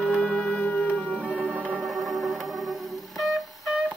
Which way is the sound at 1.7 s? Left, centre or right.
Centre.